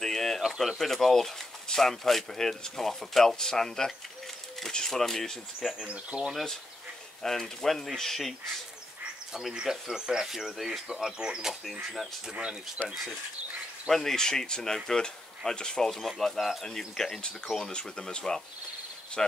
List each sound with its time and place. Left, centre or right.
0.0 s a sound: centre
0.6 s speech: centre
6.0 s speech: centre
7.2 s speech: centre
9.3 s speech: centre
12.8 s speech: centre